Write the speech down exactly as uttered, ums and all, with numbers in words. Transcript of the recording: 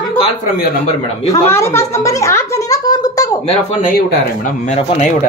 You call from your number madam. You हमारे पास number नहीं, आप जाने ना पवन गुप्ता को। मेरा फोन नहीं उठा रहे मैडम, मेरा फोन नहीं उठा।